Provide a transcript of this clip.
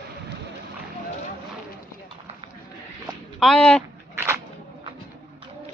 আয় আয়।